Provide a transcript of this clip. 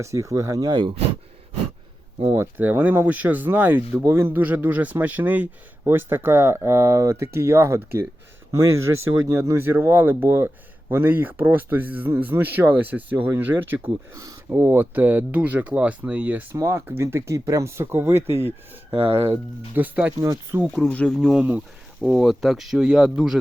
Їх виганяю. От, вони, мабуть, що знають, бо він дуже-дуже смачний. Ось такі ягодки. Ми вже сьогодні одну зірвали, бо вони їх просто знущалися з цього інжирчику. От, дуже класний є смак. Він такий прям соковитий, достатньо цукру вже в ньому. От, так що я дуже.